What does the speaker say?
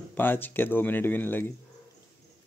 5 के 2 मिनट भी नहीं लगे।